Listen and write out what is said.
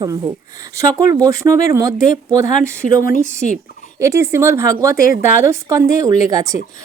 শম্ভু। সকল বৈষ্ণবের মধ্যে প্রধান শিরোমণি শিব। এটি শ্রীমদ্ ভাগবতের দ্বাদশ স্কন্ধে উল্লেখ আছে।